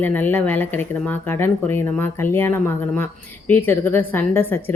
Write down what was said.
இல்லை நல்ல வேலை கிடைக்கணுமா, கடன் குறையணுமா, கல்யாணம் ஆகணுமா, வீட்டில் இருக்கிற சண்டை சச்சரவு.